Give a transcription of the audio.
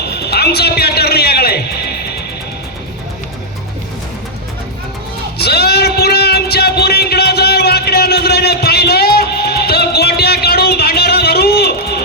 आमचा पॅटर्न वेगळा आहे. जर पुन्हा आमच्या पुरीकडे जर वाकड्या नजरेने पाहिलं तर गोट्या काढून भांडारा भरू.